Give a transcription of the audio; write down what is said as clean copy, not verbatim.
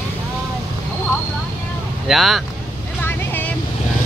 Dạ. Bye bye mấy em.